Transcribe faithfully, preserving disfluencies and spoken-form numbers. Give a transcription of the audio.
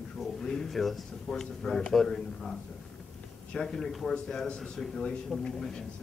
Control bleeding, Feel this? Supports the fracture Your foot. during the process. Check and record status of circulation, movement, and